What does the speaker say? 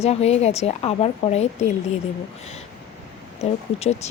হয়ে গেছে, আবার কড়াইয়ে তেল দিয়ে দেবো। তারপর কুচো।